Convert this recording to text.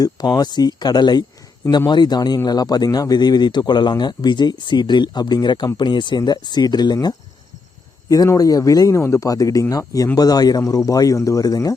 பாசி, கடலை இந்த மாதிரி தானியங்களெல்லாம் பார்த்திங்கன்னா விதை விதைத்து கொள்ளலாங்க. விஜய் சீட்ரில் அப்படிங்கிற கம்பெனியை சேர்ந்த சீட்ரில்லுங்க. இதனுடைய விலைன்னு வந்து பார்த்துக்கிட்டிங்கன்னா 80,000 ரூபாய் வந்து வருதுங்க.